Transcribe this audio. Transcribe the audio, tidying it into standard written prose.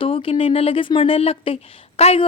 की नैना लगेच म्हणायला लागते, काय गं?